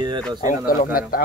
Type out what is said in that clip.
Aunque los metamos.